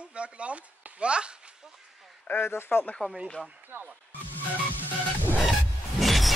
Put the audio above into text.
Welk land? Waar? Dat valt nog wel mee dan. Knallen.